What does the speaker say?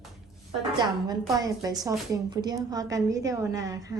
ประจำ คันปล่อยให้ไปช้อปปิ้งผู้เดียว พ้อกันวิดีโอหน้าค่ะ